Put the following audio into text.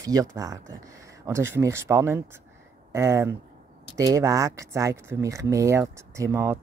Gefeiert werden. Und das ist für mich spannend. Der Weg zeigt für mich mehr die Thematik.